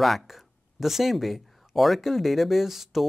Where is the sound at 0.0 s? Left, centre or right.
Centre.